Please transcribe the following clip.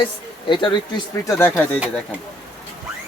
এটার একটু স্পিডটা দেখায় দেই, যে দেখেন।